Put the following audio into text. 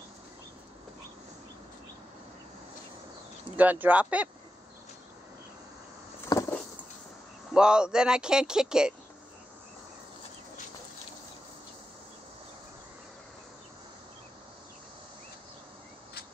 You gonna drop it? Well, then I can't kick it.